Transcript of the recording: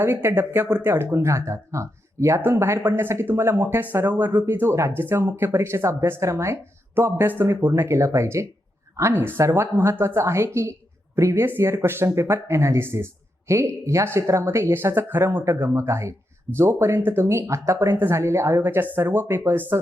त्या डबक्यापुरते अडकून राहतात. हां, यातून बाहेर पडण्यासाठी तुम्हाला मोठ्या सरोवररूपी जो राज्यसेवा मुख्य परीक्षेचा अभ्यासक्रम आहे तो अभ्यास तुम्ही पूर्ण केला पाहिजे. आणि सर्वात महत्त्वाचं आहे की previous year question paper analysis हे ह्या क्षेत्रामध्ये यशाचं खरं मोठं गमक आहे. जोपर्यंत तुम्ही आत्तापर्यंत झालेल्या आयोगाच्या सर्व पेपर्सचं